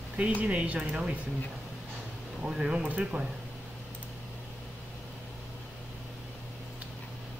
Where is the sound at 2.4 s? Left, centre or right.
Centre.